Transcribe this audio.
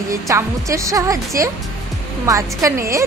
চামচের সাহায্যে মাঝখানে।